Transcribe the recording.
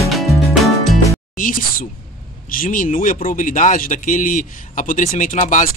Isso diminui a probabilidade daquele apodrecimento na base.